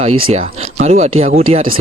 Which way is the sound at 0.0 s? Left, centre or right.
Right.